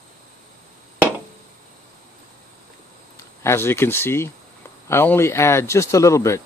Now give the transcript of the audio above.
As you can see, I only add just a little bit.